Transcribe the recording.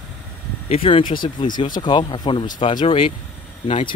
If you're interested, please give us a call. Our phone number is 508-929.